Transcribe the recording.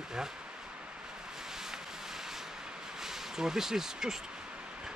Yeah. So this is just